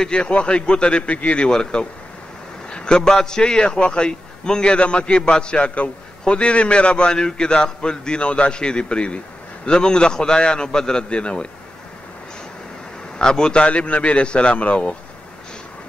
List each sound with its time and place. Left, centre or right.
0.0 s a man's voice: left
1.4 s a man's voice: left
13.2 s a man's voice: centre
13.7 s a man's voice: left